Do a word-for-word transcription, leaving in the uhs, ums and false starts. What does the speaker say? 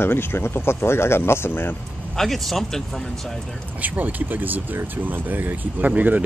Have any string. What the fuck do I got? I got nothing, man. I'll get something from inside there. I should probably keep like a zip there too in my bag. I keep like Probably a good idea.